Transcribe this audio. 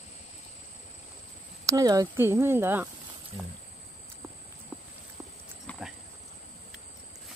Nó rồi kỳ hơn đó. Ừ.